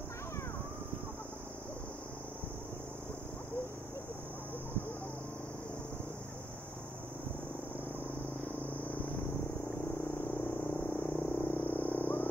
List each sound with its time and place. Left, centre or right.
10.1 s vehicle: left